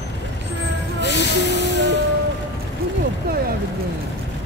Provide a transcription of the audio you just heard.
손이 없다, 야, 근데.